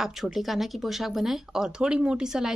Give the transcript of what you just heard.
आप छोटे कान्हा की पोशाक बनाएं और थोड़ी मोटी सिलाई।